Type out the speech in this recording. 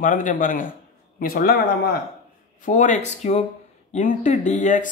மறந்துட்டேன் பாருங்கள், இங்கே சொல்ல வேணாமா? 4x cube into dx.